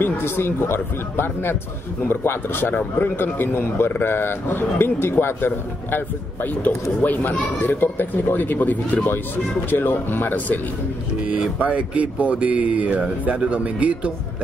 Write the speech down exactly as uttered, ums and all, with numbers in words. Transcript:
Binti sinku, Orville Barnett, number kuater, Sharon Brunken i number binti kuater, Alfred Paito Weyman. Direktor tékniko di ekipo di Victory Boys, Chelo Marcelli. I pa ekipo di Santo Dominguito.